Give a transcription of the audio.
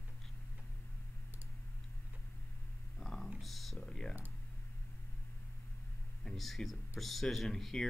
So yeah, and you see the precision here.